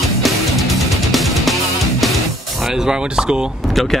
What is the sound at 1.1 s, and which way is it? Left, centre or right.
Music, centre.